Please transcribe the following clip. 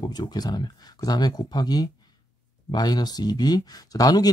제곱이죠. 계산하면. 그 다음에 곱하기 마이너스 2b. 자, 나누기.